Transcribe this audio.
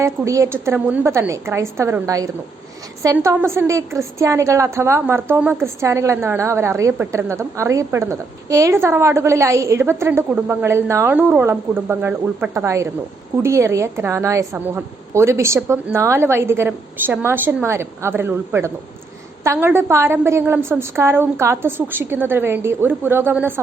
കുടിയേറ്റത്തിന് മുൻപ് തന്നെ ക്രൈസ്തവരുണ്ടായിരുന്നു. സെന്റ് തോമസിന്റെ ക്രിസ്ത്യാനികൾ അഥവാ മാർത്തോമ്മാ ക്രിസ്ത്യാനികൾ എന്നാണ് അവർ അറിയപ്പെട്ടിരുന്നതും അറിയപ്പെടുന്നതും. 7 തറവാടുകളിലായി 72 കുടുംബങ്ങളിൽ 400ഓളം കുടുംബങ്ങൾ ഉൾപ്പെട്ടതായിരുന്നു കുടിയേറിയ ക്നാനായ സമൂഹം. ഒരു ബിഷപ്പും 4 വൈദികരും ഷമ്മാശന്മാരും അവരിൽ ഉൾപ്പെടുന്നു. തങ്ങളുടെ പാരമ്പര്യങ്ങളും സംസ്കാരവും കാത്തുസൂക്ഷിക്കുന്നതിനു വേണ്ടി ഒരു പുരോഗമന